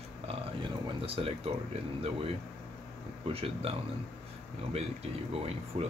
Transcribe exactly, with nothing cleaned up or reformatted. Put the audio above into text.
Uh, you know, when the selector is in the way, you push it down, and you know, basically you're going full.